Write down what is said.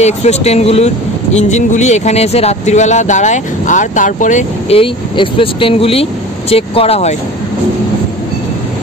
Express ট্রেনগুলোর ইঞ্জিনগুলি এখানে এসে রাত্রিবেলা দাঁড়ায়, আর তারপরে এই এক্সপ্রেস ট্রেনগুলি চেক করা হয়।